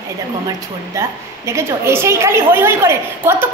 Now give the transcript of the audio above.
এই দেখো আমার ছোটদা, দেখেছো এসেই খালি হই হই করে কত।